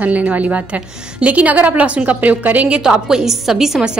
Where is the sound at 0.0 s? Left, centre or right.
Right.